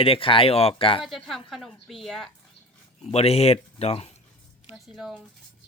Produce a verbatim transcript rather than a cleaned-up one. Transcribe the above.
ได้ขายออกกะ ว่าจะทำขนมเปี๊ยะ บ่ได้เฮ็ดเนาะ มาสิลอง